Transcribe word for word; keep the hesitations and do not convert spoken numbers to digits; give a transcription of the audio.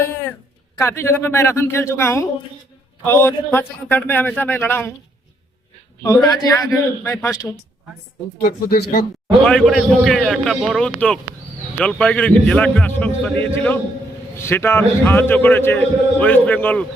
काफ़ी जगह पे मैराथन खेल चुका हूँ और first, second, third में हमेशा मैं लड़ा हूँ और आज यहाँ मैं फर्स्ट हूँ। জলপাইগুড়ির বুকে একটা বড় উদ্যোগ জলপাইগুড়ি জেলা ক্রীড়া সংস্থা নিয়েছিল, সেটার সাহায্য করেছে ওয়েস্ট বেঙ্গল।